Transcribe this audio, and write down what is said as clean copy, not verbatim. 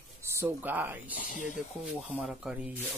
So guys, ये देखो हमारा करी।